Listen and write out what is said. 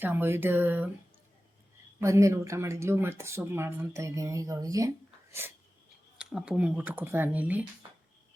ಇದು ಬಂದಮೇಲೆ ಊಟ ಮಾಡಿದ್ಲು, ಮತ್ತು ಸೊಪ್ಪು ಮಾಡ್ದಂತ ಇದ್ದೀನಿ ಈಗ ಅವಳಿಗೆ. ಅಪ್ಪು ಊಟ ಕೂತಾನೆ ಇಲ್ಲಿ.